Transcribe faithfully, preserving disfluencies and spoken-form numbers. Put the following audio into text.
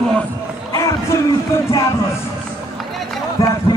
Was absolutely fantabulous. That's.